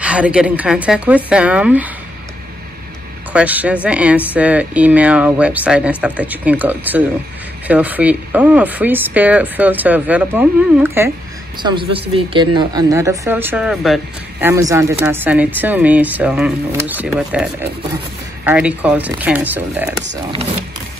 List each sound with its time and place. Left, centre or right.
0.0 s speech: centre
3.3 s speech: centre
11.9 s speech: right; by 14.5 s centre
14.5 s speech: centre